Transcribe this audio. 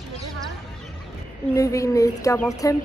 Nu är vi inne i ett gammalt tempel.